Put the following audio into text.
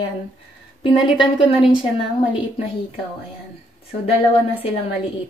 Ayan. Pinalitan ko na rin siya ng maliit na hikaw. Ayan. So, dalawa na silang maliit.